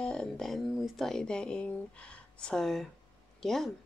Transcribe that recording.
and then we started dating. So yeah.